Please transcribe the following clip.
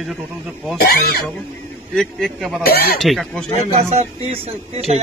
जो टोटल जो कॉस्ट है ये सब एक एक का बता दीजिए, एक का कॉस्ट कितना है? सर 30। ठीक।